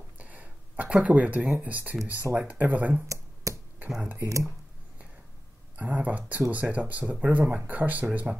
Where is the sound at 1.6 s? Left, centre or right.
Right.